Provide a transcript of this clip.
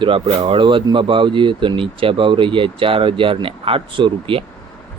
મિત્રો, આપણે હળવદમાં ભાવ જોઈએ તો નીચા ભાવ રહ્યા 4800 રૂપિયા.